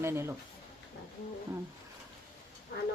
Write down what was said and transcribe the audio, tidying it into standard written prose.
เลยเนี่ยลูก